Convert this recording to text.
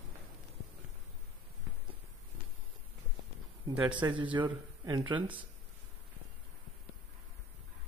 That side is your entrance.